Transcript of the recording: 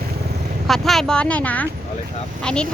ขอถ่ายบอลหน่อยนะ เอาเลยครับ อันนี้